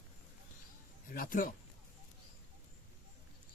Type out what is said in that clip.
Rato.